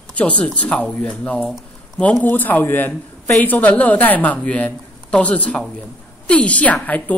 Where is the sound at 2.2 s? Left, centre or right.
Left.